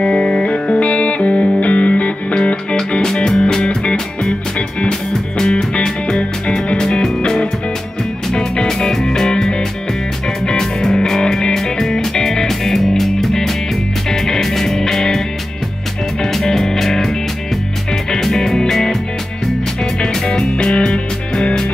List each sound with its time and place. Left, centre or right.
0.0 s music: centre
18.1 s music: centre